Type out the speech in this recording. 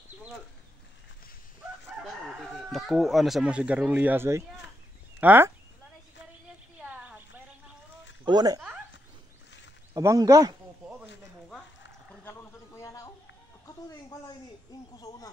Nakuha na sa mga sigarilyas ay. Ha? Wala na sigarilyas tiya, hagbay rang nahurot. Awa na. Abangga. Kato na yung balay ni Ingko sa una.